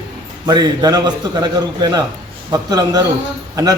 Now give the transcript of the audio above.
మరి ధనవస్తు కనక రూపేణ భక్తులందరూ అన్న.